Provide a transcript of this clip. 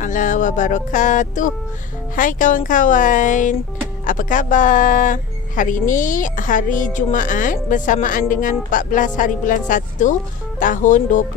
Wabarakatuh. Hai kawan-kawan, apa khabar? Hari ini hari Jumaat bersamaan dengan 14 hari bulan 1 tahun.